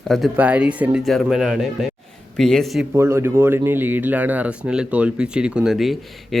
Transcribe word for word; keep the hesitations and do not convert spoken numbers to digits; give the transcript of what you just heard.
അത് Paris cent ജർമ്മനാണ്. P S G ഇപ്പോൾ ഒരു ഗോളിന് ലീഡിലാണ് ആർസണലെ തോൽപ്പിച്ചിരിക്കുന്നത്.